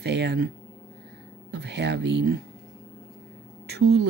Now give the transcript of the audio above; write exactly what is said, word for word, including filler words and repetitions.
Fan of having two.